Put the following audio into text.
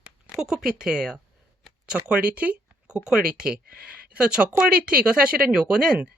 코코피트예요. 저퀄리티, 고퀄리티. 그래서 저퀄리티 이거 사실은 요거는